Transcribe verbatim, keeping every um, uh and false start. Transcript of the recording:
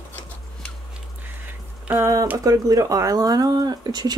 Um, I've got a glitter eyeliner, a two